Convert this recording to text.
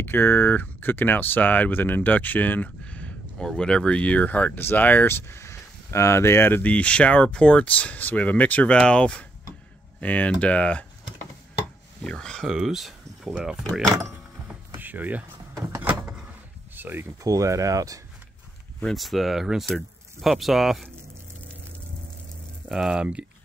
Cooking outside with an induction or whatever your heart desires. They added the shower ports, so we have a mixer valve and your hose. Pull that out for you, show you. So you can pull that out, rinse their pups off.